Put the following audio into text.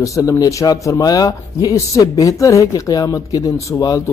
वसल्लम ने इरशाद फरमाया, ये इससे बेहतर है कि क़यामत के दिन सवाल तो।